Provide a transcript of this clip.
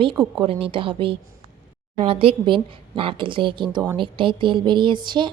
Cook করে নিতে হবে। আপনারা দেখবেন নারকেল থেকে কিন্তু অনেকটাই তেল বেরিয়ে এসছে।